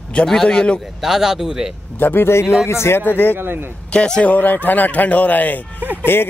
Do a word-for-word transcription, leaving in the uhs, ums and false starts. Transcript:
जब भी तो ये लोग ताज़ा दूध है, जब भी तो इन लोगों की सेहत देख कैसे हो रहा है, ठंडा ठंड हो रहा है। एक।